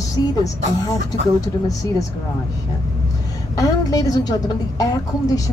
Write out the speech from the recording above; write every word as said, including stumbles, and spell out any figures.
Mercedes, I have to go to the Mercedes garage. Yeah. And ladies and gentlemen, the air conditioning.